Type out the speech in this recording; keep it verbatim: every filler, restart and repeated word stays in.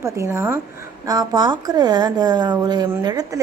பார்த்தீங்கன்னா, நான் பார்க்குற அந்த ஒரு இடத்துல.